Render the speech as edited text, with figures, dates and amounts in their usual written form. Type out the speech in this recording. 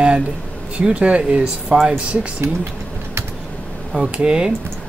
And Futa is 560. Okay.